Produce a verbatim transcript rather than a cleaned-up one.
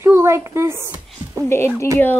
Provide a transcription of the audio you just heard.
You like this video.